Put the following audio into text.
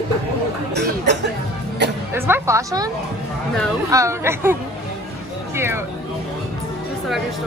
Is my flash on? No. Oh, okay. Cute.